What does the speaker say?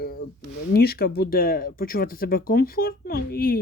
Ніжка буде почувати себе комфортно і.